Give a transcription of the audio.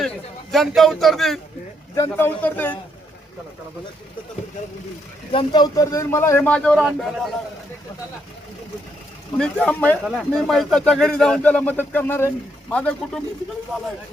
जनता उत्तर देईल, जनता उत्तर देईल, जनता उत्तर देईल. मला हे माझ्यावर अन्याय झाला. मी मैताच्या घरी जाऊन त्याला मदत करणार आहे. माझं कुटुंब विस्कळीत झालंय.